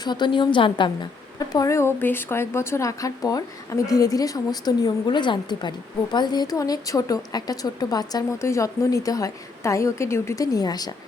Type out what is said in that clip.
শত নিয়ম জানতাম না। তারপরেও বেশ কয়েক বছর রাখার পর আমি ধীরে ধীরে সমস্ত নিয়মগুলো জানতে পারি। গোপাল যেহেতু অনেক ছোট, একটা ছোট্ট বাচ্চার মতোই যত্ন নিতে হয়, তাই ওকে ডিউটিতে নিয়ে আসা।